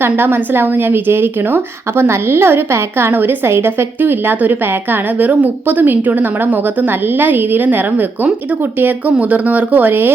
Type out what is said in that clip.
കണ്ടാൽ മനസ്സിലാവുമെന്ന് ഞാൻ വിചാരിക്കണു. അപ്പോൾ നല്ലൊരു പാക്കാണ്, ഒരു സൈഡ് എഫക്റ്റും ഇല്ലാത്തൊരു പാക്കാണ്. വെറും 30 മിനിറ്റ് കൊണ്ട് നമ്മുടെ മുഖത്ത് നല്ല രീതിയിൽ നിറം വെക്കും. ഇത് കുട്ടികൾക്കും മുതിർന്നവർക്കും ഒരേ